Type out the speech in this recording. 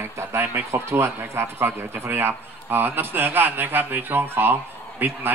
ยังจัดได้ไม่ครบถ้วนนะครับ ก็เดี๋ยวจะพยายามนำเสนอกันนะครับในช่วงของ Midnight.